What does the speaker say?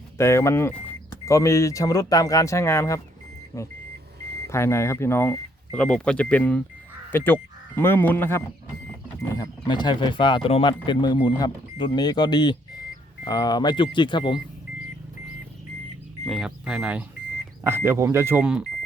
แต่มัน ก็มีชำรุดตามการใช้งานครับ นี่ ภายในครับพี่น้องระบบก็จะเป็นกระจกมือหมุนนะครับ นี่ครับไม่ใช่ไฟฟ้าอัตโนมัติเป็นมือหมุนครับ รุ่นนี้ก็ดี ไม่จุกจิกครับผม นี่ครับภายใน อ่ะเดี๋ยวผมจะชม